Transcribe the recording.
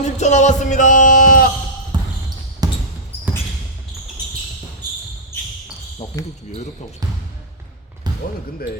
30초 남았습니다. 나 공격 좀 여유롭게 하고 싶어. 너는 근데.